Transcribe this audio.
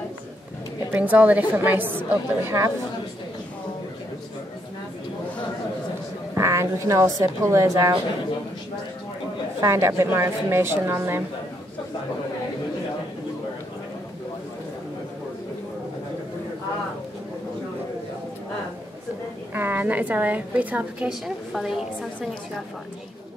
It brings all the different mice up that we have, and we can also pull those out, find out a bit more information on them. And that is our retail application for the Samsung SUR40.